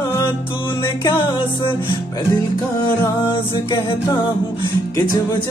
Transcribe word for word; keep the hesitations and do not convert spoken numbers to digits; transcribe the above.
तूने क्या असर, मैं दिल का राज कहता हूँ कि जब।